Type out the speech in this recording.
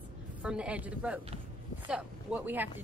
from the edge of the road. So what we have to